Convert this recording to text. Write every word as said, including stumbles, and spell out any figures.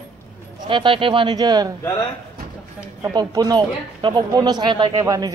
Sakay tayo kay manager. Kapag puno, kapag puno, sakay tayo kay manager.